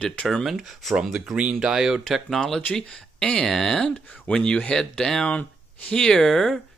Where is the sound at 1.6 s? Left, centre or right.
Centre.